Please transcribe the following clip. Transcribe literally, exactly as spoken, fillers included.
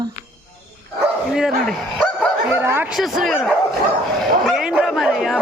ಇಲ್ಲಿದ್ದಾರೆ ನೋಡಿ ಈ ರಾಕ್ಷಸರು ಇವರು. ಏನ್ರ ಮಾರಯ್ಯ.